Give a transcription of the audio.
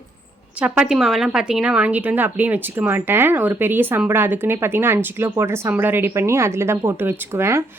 சப்பாத்தி மாவெல்லாம் பார்த்தீங்கன்னா வாங்கிட்டு வந்து அப்படியே வச்சுக்க மாட்டேன். ஒரு பெரிய சம்படம் அதுக்குன்னே பார்த்தீங்கன்னா 5 கிலோ போடுற சம்படம் ரெடி பண்ணி அதில் தான் போட்டு வச்சுக்குவேன்.